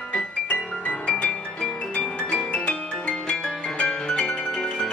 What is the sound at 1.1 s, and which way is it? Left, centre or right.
Music, left.